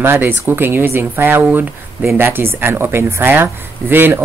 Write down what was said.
Mother is cooking using firewood, then that is an open fire. Then.